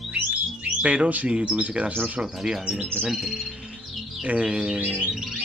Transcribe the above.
Pero si tuviese que dárselo, se lo daría, evidentemente.